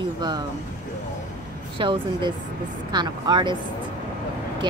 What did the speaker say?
You've chosen this kind of artist.